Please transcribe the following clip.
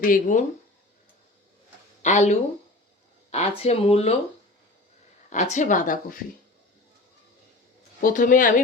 বেগুন, আলু আছে, মূলো আছে, বাঁধাকপি। প্রথমে আমি